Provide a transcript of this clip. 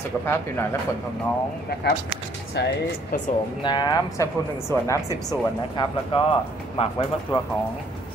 สุขภาพผิวหนังและขนของน้องนะครับ ใช้ผสมน้ำแชมพู1ส่วนน้ำ10ส่วนนะครับ แล้วก็หมักไว้บนตัวของ